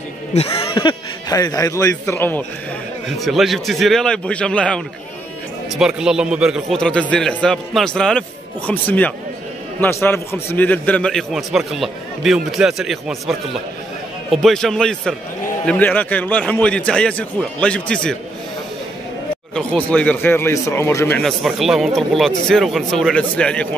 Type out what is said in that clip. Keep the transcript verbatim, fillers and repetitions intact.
حيد حيد، الله يستر الأمور. الله يجيب التيسير، يلاه يبو هشام الله يعاونك. تبارك الله، اللهم بارك. الخوت راه تزين الحساب اثناش ألف وخمسمية، اثناش ألف وخمسمية ديال الدرهم الاخوان تبارك الله، بهم بثلاثة الاخوان تبارك الله. وبا هشام الله يسر المليح راه كاين، الله يرحم والدين. تحياتي لك خويا، الله يجيب التيسير. الخوت الله يدير خير، الله يسر أمور جميع الناس تبارك الله، ونطلبوا الله التيسير وغنسولوا على السلع الاخوان.